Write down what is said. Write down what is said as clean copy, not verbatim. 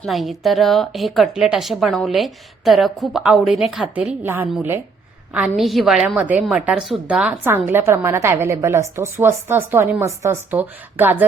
नाही, तर हे कटलेट असे बनवले तर खूप आवडीने खातील लहान मुले. आणि हिवाळ्यामध्ये मटारसुद्धा चांगल्या प्रमाणात अवेलेबल असतो, स्वस्त असतो आणि मस्त असतो. गाजर.